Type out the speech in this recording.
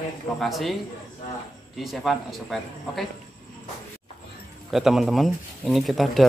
Lokasi di Sevan Square. Oke. Oke teman-teman, ini kita